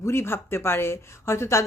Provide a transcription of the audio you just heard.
ভুঁড়ি ভাবতে পারে, হয়তো তাদের।